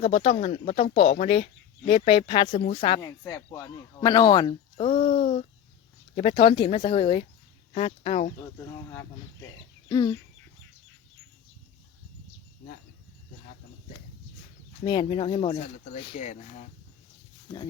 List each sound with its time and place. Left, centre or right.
0.0 s speech: left
8.7 s speech: centre
14.8 s speech: centre